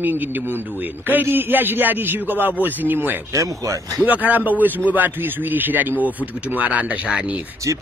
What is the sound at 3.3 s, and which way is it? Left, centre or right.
Speech, right.